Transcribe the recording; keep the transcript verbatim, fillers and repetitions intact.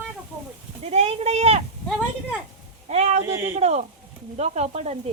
दिदे इकडे ये. ए अवधू तिकडं हो. डोक्यावर पडन ते.